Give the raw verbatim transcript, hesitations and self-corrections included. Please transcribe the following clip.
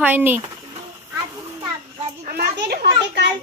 হয়নি। আমাদের হবে কাল।